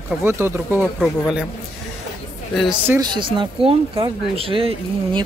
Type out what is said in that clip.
Кого-то у другого пробовали. Сыр с чесноком как бы уже и не